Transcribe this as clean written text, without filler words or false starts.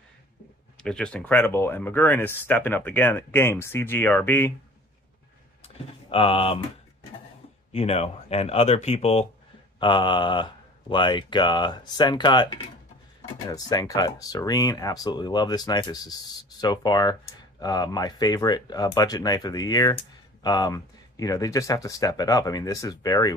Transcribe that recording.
It's just incredible. And Maguren is stepping up the game. CGRB, you know, and other people like Sencut, Sencut Serene. Absolutely love this knife. This is so far my favorite budget knife of the year. You know, they just have to step it up. I mean, this is very